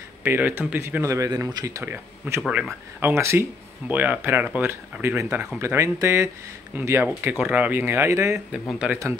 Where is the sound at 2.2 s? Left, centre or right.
Right.